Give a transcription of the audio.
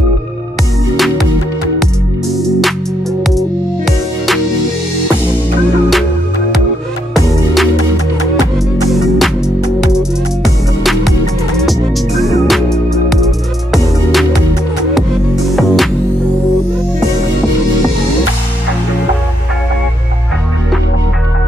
(no speech)